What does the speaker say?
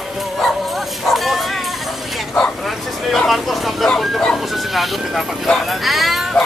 Francis Leo Marcos, number 44 po sa Senado, pinapakilala. Ah,